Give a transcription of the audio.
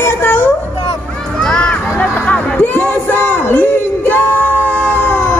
Tahu? Desa Lingga.